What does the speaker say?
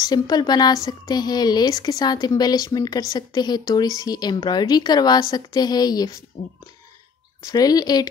Simple बना सकते हैं, लेस के साथ एम्बेलिशमेंट कर सकते हैं, थोड़ी सी एम्ब्रॉयडरी करवा सकते हैं, ये फ्रिल ऐड।